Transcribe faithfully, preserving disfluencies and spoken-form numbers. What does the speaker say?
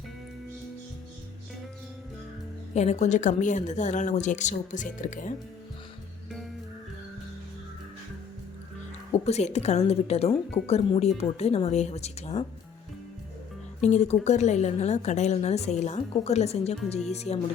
எனக்கு கொஞ்சம் கம்மியாக இருந்தது, அதனால் நான் கொஞ்சம் எக்ஸ்ட்ரா உப்பு சேர்த்துருக்கேன். உப்பு சேர்த்து கலந்து விட்டதும் குக்கர் மூடியை போட்டு நம்ம வேக வச்சுக்கலாம். நீங்கள் இது குக்கரில் இல்லைனாலும் கடாயிலனாலும் செய்யலாம். குக்கரில் செஞ்சால் கொஞ்சம் ஈஸியாக முடியும்.